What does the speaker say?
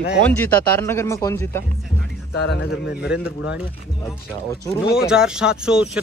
कौन जीता तारानगर में? कौन जीता तारानगर में? नरेंद्र बुढ़ानिया। अच्छा, और चूरू 9700।